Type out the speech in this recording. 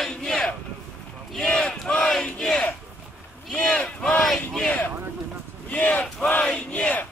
Нет войне! Нет войне! Нет войне!